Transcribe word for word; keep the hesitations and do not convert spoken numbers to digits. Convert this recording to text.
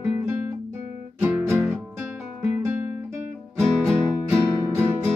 (no speech)